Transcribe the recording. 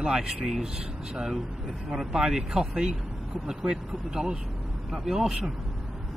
Live streams. So if you want to buy me a coffee, a couple of quid, a couple of dollars, that'd be awesome.